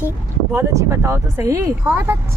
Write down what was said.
बहुत अच्छी, बताओ तो सही। बहुत अच्छी।